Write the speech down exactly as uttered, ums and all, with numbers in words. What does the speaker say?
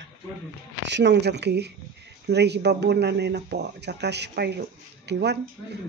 Snong jongki nrei ki babun na ne na po jaka sipai ru kiwan.